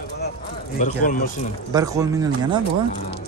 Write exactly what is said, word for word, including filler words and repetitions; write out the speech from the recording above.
Bir qo'l mashina. Bir qo'l minilgan, ha bu?